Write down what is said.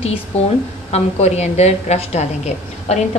Teaspoon हम coriander crush डालेंगे और इन।